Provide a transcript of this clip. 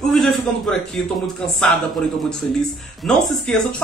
O vídeo vai ficando por aqui, tô muito cansada, porém tô muito feliz. Não se esqueça de